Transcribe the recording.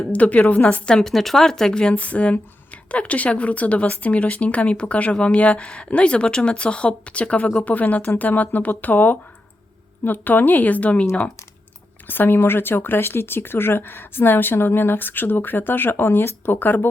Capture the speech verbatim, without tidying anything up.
Dopiero w następny czwartek, więc tak czy siak wrócę do Was z tymi roślinkami, pokażę Wam je. No i zobaczymy, co Hop ciekawego powie na ten temat, no bo to, no to nie jest domino. Sami możecie określić, ci, którzy znają się na odmianach skrzydłokwiata, że on jest pokarbowany.